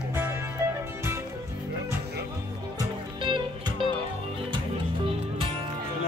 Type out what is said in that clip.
(no speech)